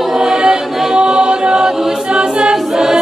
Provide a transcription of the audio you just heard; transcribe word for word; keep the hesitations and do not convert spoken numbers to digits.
Радуйся, земле.